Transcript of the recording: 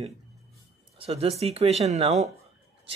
So this equation now